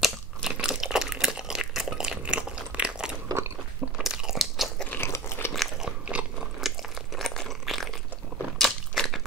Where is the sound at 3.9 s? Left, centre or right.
Centre.